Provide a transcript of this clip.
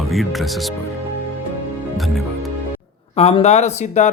Mahavir dresses पर। धन्यवाद. आमदार सिद्धार्थ.